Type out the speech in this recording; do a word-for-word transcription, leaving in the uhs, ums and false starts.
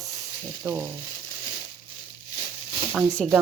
Ito. Pangsigang.